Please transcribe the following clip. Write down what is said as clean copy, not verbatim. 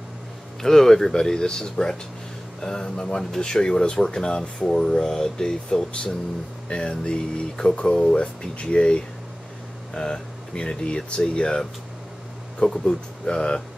Hello everybody, this is Brett. I wanted to show you what I was working on for Dave Phillipson and the Coco FPGA community. It's a Coco Boot.